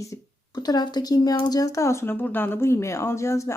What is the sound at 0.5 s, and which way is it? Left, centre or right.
Speech, left.